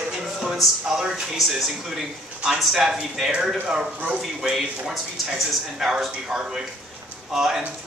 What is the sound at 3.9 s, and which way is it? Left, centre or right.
Speech, right.